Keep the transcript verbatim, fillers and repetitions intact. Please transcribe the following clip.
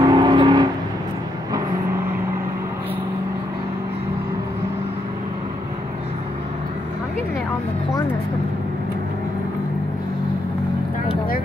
I'm getting it on the corner. They're